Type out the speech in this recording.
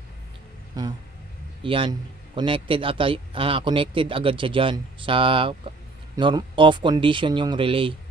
Yan, connected agad siya dyan sa off condition yung relay.